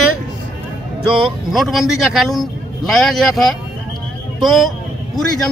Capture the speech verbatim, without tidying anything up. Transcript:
जो नोटबंदी का कानून लाया गया था तो पूरी जनता।